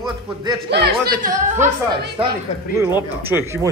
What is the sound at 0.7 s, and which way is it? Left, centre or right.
A woman's voice, right.